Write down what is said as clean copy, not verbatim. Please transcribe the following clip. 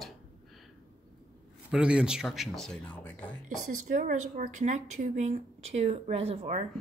What do the instructions say now, big guy? It says fill reservoir, connect tubing to reservoir.